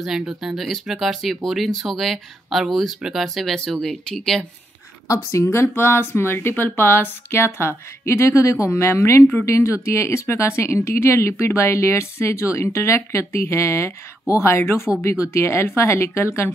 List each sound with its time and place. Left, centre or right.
0.0 s speech: centre
5.0 s speech: left